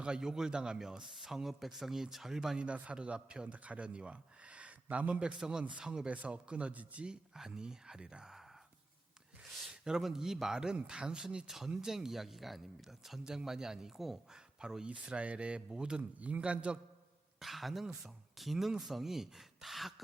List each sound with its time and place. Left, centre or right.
0.0 s speech: centre
2.9 s speech: right
5.4 s speech: centre
6.1 s speech: right
7.3 s speech: centre
9.4 s a sound: centre
9.6 s speech: centre
11.4 s speech: centre
14.8 s speech: right
16.1 s a man's voice: right
17.4 s speech: centre